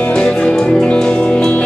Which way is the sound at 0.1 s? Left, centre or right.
Centre.